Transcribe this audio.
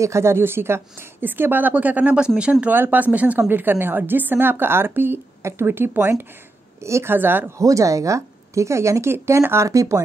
1000 UC का। इसके बाद आपको क्या करना है, बस mission royal pass mission complete करने हैं। और जिस समय आपका RP activity point 1000 हो जाएगा, ठीक है, यानी कि 10 RP point.